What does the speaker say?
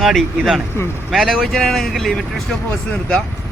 അങ്ങാടി ഇതാണ്. മേലെ കോഴിച്ചാണ് നിങ്ങൾക്ക് limited stop bus നിർത്താം.